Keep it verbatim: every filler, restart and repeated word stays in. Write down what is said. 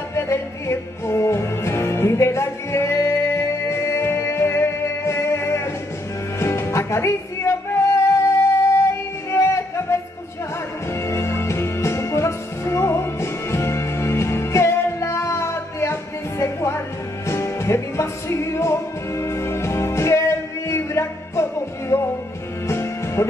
Del tiempo y del ayer. Acaríciame y déjame escuchar tu corazón que late a prisa igual que mi pasión, que vibra como yo.